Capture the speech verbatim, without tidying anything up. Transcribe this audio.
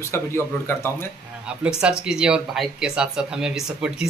उसका video upload करता हूँ मैं। हाँ, आप लोग सर्च कीजिए और भाई के साथ साथ हमें भी सपोर्ट कीजिए।